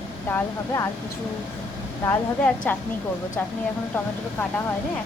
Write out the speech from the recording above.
ডাল হবে, আর কিছু ডাল হবে আর চাটনি করবো। চাটনি এখনও টমেটো কাটা হয়নি।